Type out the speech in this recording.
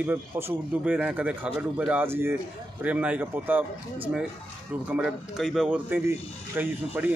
पशु डूबे रहे, कदे खागर डूबे रहे। आज ये प्रेम नाई का पोता इसमें डूब के मरे। कई बार औरतें भी कई इसमें पड़ी।